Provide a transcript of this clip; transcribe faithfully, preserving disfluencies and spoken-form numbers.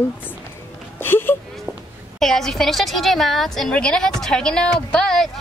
Hey guys, we finished at T J Maxx and we're gonna head to Target now, but